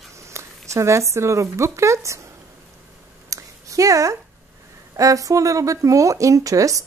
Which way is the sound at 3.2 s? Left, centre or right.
Right.